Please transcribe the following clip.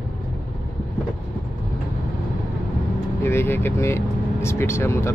ये देखिए कितनी स्पीड से हम उतर।